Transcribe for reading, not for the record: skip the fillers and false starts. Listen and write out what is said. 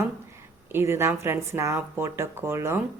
இதுதான் ஃப்ரெண்ட்ஸ் நான் போட்ட கோலம்.